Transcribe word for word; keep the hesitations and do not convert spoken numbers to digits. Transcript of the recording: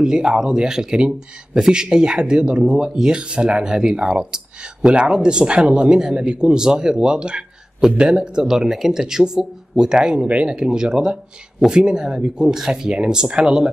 ليه أعراض يا أخي الكريم، مفيش اي حد يقدر ان هو يغفل عن هذه الاعراض. والاعراض دي سبحان الله منها ما بيكون ظاهر واضح قدامك تقدر انك انت تشوفه وتعاينه بعينك المجردة، وفي منها ما بيكون خفي، يعني سبحان الله ما.